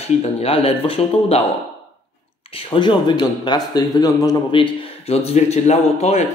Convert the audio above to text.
I Daniela ledwo się to udało. Jeśli chodzi o wygląd prac, to ich wygląd można powiedzieć, że odzwierciedlało to, jaki